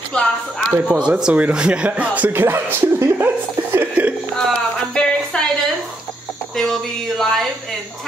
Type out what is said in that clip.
Glass They pause it so we don't get it. So we can actually. I'm very excited. They will be live in